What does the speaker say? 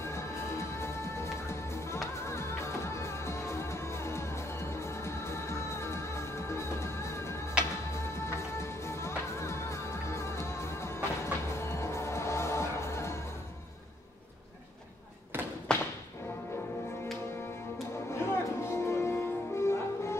Герой, что ли?